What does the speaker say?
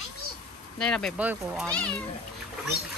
Đây là bể bơi của.